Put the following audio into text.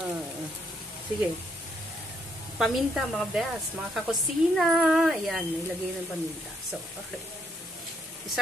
Sige. Paminta, mga best, mga kakusina. Ayan, ilagay ng paminta. So, okay.